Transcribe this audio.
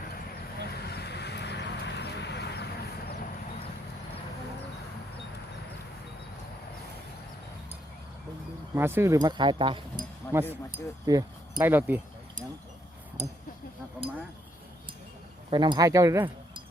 มาซื้อหรือมาขายตา มาซื้อ มาซื้อ ตีได้แล้วตี ยัง เอาก็มา ไปนำพายเจ้าเลยเด้อ